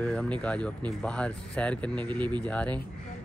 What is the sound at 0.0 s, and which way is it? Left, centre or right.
Speech, centre.